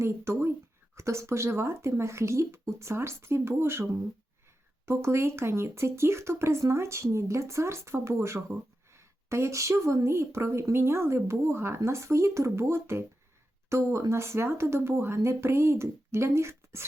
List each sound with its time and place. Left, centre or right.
0.0 s a woman's voice: right
4.9 s a woman's voice: right